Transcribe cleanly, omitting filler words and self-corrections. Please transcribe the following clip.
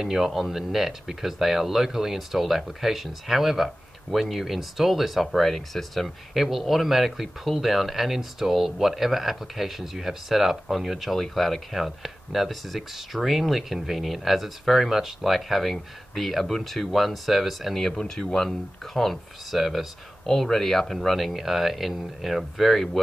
You're on the net because they are locally installed applications. However, when you install this operating system, it will automatically pull down and install whatever applications you have set up on your Jolicloud account. Now, this is extremely convenient, as it's very much like having the Ubuntu One service and the Ubuntu One Conf service already up and running in a very